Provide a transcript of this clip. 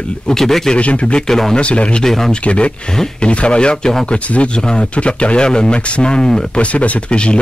Au Québec, les régimes publics que l'on a, c'est la Régie des rentes du Québec. Et les travailleurs qui auront cotisé durant toute leur carrière le maximum possible à cette régie-là.